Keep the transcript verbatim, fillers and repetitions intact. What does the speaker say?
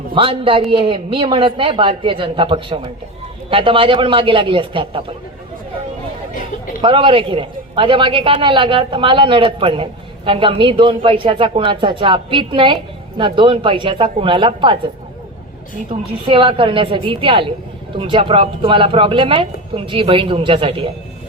इमानदारी आहे. हे मी म्हणत नाही, भारतीय जनता पक्ष म्हणते. नाही तर माझ्या पण मागे लागली असते आतापर्यंत. बरोबर आहे की नाही? माझ्या मागे का नाही लागत? तर मला नडत पण नाही, कारण का मी दोन पैशाचा कुणाचा चहा पित नाही ना दोन पैशाचा कुणाला पाजत नाही. मी तुमची सेवा करण्यासाठी इथे आले. तुमच्या प्रॉ तुम्हाला प्रॉब्लेम आहे, तुमची बहीण तुमच्यासाठी आहे.